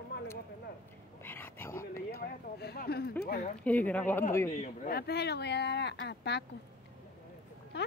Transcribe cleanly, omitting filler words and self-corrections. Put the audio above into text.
Espérate, vos. Y grabando yo. Ah, pues se lo voy a dar a Paco. ¿Ah?